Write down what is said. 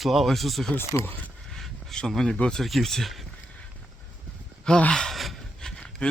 Слава Ісусу Христу, шановні білоцерківці.